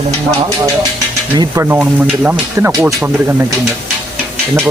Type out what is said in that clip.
Meet பண்ணணும் இல்லாமல் எத்தனை கோல்ஸ் வந்திருக்குன்னு நினைக்கிறீங்க? என்ன?